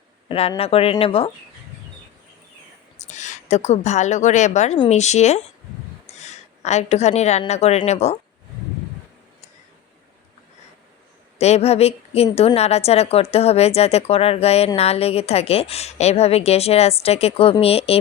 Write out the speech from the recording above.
রান্না করে নেব। তো খুব ভালো করে এবার মিশিয়ে আর একটুখানি রান্না করে নেব। তো এভাবে কিন্তু নাড়াচাড়া করতে হবে যাতে কড়ার গায়ে না লেগে থাকে। এভাবে গ্যাসের আঁচটাকে কমিয়ে।